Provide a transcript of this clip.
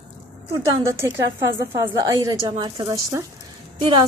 Buradan da tekrar fazla fazla ayıracağım arkadaşlar. Biraz.